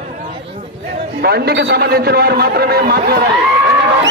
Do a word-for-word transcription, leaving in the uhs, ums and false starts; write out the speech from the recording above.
బండికి సంబంధించిన వారు మాత్రమే మాట్లాడాలి.